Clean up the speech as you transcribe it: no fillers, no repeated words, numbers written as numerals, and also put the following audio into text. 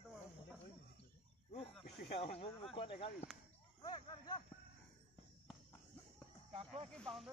মোক মুখত দেখাবি।